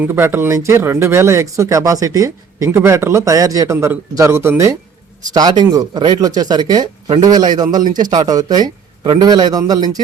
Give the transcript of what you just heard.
ఇంక్యుబేటర్ల నుంచి 2000 eggs capacity ఇంక్యుబేటర్లు తయారు చేయడం జరుగుతుంది. స్టార్టింగ్ రేట్లు వచ్చేసరికి 2500 నుంచి స్టార్ట్ అవుతాయి. 2500 నుంచి.